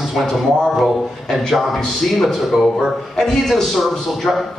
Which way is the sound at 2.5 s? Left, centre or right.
Centre.